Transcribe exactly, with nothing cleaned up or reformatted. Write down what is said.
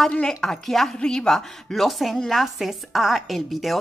Aquí arriba los enlaces a el video.